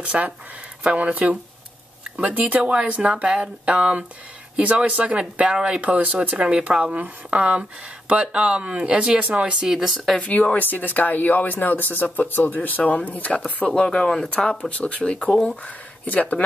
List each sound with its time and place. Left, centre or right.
0.0 s speech: right
9.7 s speech: centre
10.1 s speech: left
13.7 s speech: centre
16.1 s speech: left